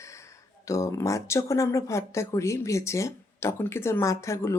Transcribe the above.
তো মাছ যখন আমরা ভর্তা করি ভেজে, তখন কিন্তু মাথাগুলো।